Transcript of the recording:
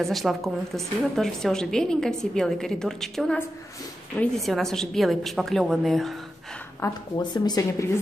Я зашла в комнату сына, тоже все уже беленькое, все белые коридорчики у нас. Видите, у нас уже белые пошпаклеванные откосы. Мы сегодня привезли.